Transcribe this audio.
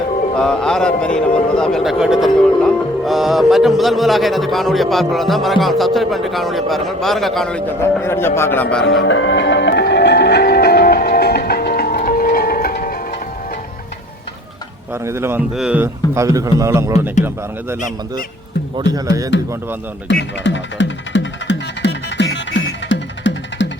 R R வருகிறோம்ன்றது அவர்கள்ட்ட கேட்டு தெரிஞ்சு கொள்ளலாம். மற்றும் முதல் முதலாக எனது காணொலியை பார்க்கலாம் தான் மறக்காம சப்ஸ்கிரைப் பண்ணிட்டு காணொலியை பாருங்கள். பாருங்கள், காணொலி சொல்கிறோம், நேரடியாக பார்க்கலாம். பாருங்கள் பாருங்கள், இதில் வந்து தவில்கள் மேலே உங்களோட நிற்கிறேன் பாருங்கள். இதெல்லாம் வந்து கொடிகளை ஏந்தி கொண்டு வந்து நிற்கிறேன் பாருங்க.